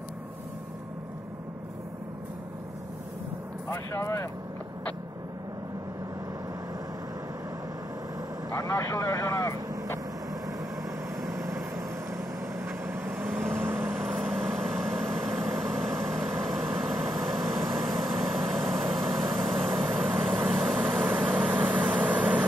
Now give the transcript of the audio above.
Aşağıdayım. Anlaşıldı Ercan abi.